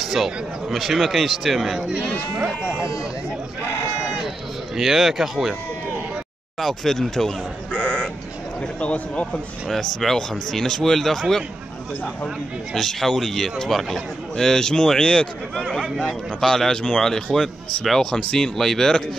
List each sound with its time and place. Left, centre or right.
0.0 s speech: centre
1.9 s speech: right
4.7 s speech: centre
6.6 s speech: centre
7.7 s sheep: left
8.7 s speech: left
9.7 s speech: centre
12.7 s speech: centre
14.3 s speech: centre
16.0 s speech: centre